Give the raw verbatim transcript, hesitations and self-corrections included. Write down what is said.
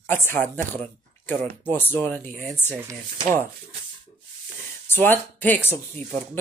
A chhanna ka rawn ka rawn post dawn a ni, a answer nen aw. Chuan phek sawmhnih paruk.